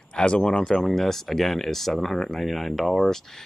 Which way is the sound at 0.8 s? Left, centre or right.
Centre.